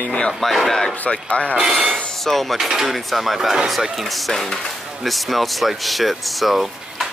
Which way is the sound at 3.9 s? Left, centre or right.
Centre.